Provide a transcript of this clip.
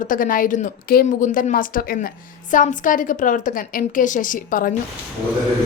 പ്രവർത്തകനായിരുന്നു K Mukundan master എന്ന് സാംസ്കാരിക പ്രവർത്തകൻ MK Sasi പറഞ്ഞു. മുകുന്ദന്റെ.